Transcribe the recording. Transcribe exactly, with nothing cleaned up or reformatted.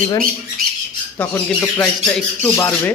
দিবেন, তখন কিন্তু প্রাইসটা একটু বাড়বে।